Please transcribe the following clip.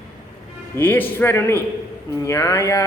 ఈశ్వరుని న్యాయ.